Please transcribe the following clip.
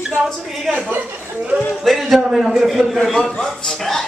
No, it's okay. You got a book. Ladies and gentlemen, I'm going to flip through the book.